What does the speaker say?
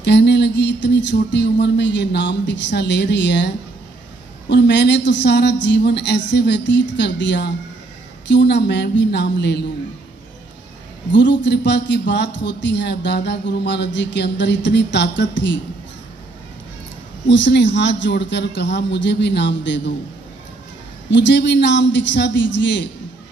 कहने लगी इतनी छोटी उम्र में ये नाम दीक्षा ले रही है और मैंने तो सारा जीवन ऐसे व्यतीत कर दिया, क्यों ना मैं भी नाम ले लूं। गुरु कृपा की बात होती है। दादा गुरु महाराज जी के अंदर इतनी ताकत थी, उसने हाथ जोड़कर कहा मुझे भी नाम दे दो, मुझे भी नाम दीक्षा दीजिए।